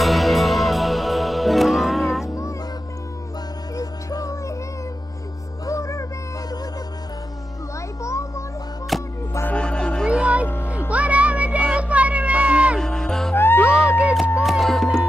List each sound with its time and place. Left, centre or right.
0.0 s music: centre
2.2 s music: left
3.7 s music: left
5.7 s music: left
8.0 s children playing: left
8.9 s music: centre
9.5 s music: centre
10.0 s music: centre
12.7 s music: centre
13.3 s music: left
14.4 s music: centre